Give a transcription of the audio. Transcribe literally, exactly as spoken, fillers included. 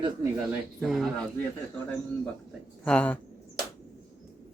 निघालाय. हा राजू येत आहे थोडा म्हणून बघताय. हा हा.